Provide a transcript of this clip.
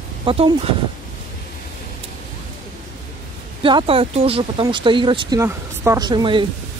Потом пятая тоже, потому что Ирочкина, старшей моей,